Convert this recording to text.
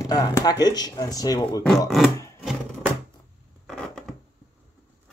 package and see what we've got.